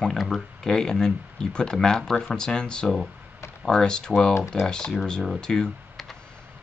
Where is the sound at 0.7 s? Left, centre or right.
Centre.